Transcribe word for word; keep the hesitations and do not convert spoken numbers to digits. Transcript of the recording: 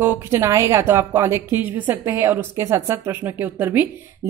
खींचना आएगा तो आपको आलेख खींच भी सकते हैं और उसके साथ साथ प्रश्नों के उत्तर भी।